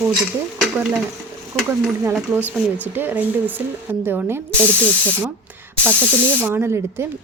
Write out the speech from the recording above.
போட்டுட்டு குக்கர் மூடி நல்லா க்ளோஸ் பண்ணி வச்சுட்டு 2 விசில் வந்தோடனே எடுத்து வச்சிடணும். பக்கத்துலேயே வாணல் எடுத்து.